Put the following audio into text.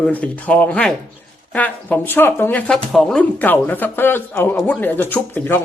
ปืนสีทองให้ นะผมชอบตรงนี้ครับของรุ่นเก่านะครับเขาเอาอาวุธเนี่ยจะชุบสีทอง